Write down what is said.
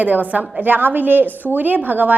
ദിവസം രാവിലെ സൂര്യഭഗവാൻ.